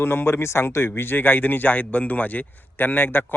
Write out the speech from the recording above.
तो नंबर मी सांगतोय, विजय गायधनी जे आहेत बंधू माझे, त्यांना एकदा.